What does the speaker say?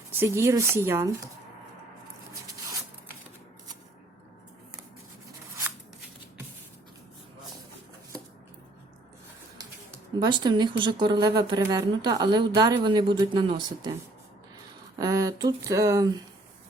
Це дії росіян. Бачите, в них вже королева перевернута, але удари вони будуть наносити. Тут.